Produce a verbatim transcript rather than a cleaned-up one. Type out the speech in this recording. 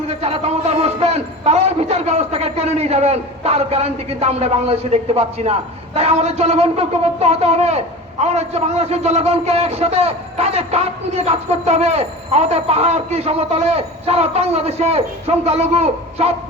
যারা ক্ষমতা বসবেন তারাও বিচার ব্যবস্থাকে টেনে নিয়ে যাবেন, তার গ্যারান্টি কিন্তু আমরা বাংলাদেশে দেখতে পাচ্ছি না। তাই আমাদের জনগণকে ঐক্যবদ্ধ হতে হবে। আমাদের হচ্ছে বাংলাদেশের জনগণকে একসাথে কাঁধে কাঁধ মিলিয়ে কাজ করতে হবে। আমাদের পাহাড় কি সমতলে সারা বাংলাদেশে সংখ্যালঘু সব।